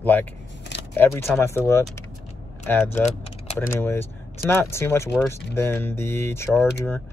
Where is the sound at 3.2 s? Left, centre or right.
Left.